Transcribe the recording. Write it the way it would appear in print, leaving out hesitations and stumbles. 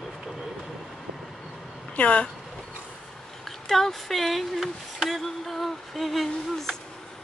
Yeah. Look at dolphins, little dolphins.